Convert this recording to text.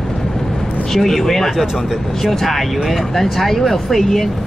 烧油的啦，烧柴油的，但是柴油的有废烟。